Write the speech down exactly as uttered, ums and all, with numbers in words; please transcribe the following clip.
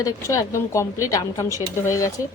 দেখছো একদম কমপ্লিট, আমটাম সেদ্ধ হয়ে গেছে।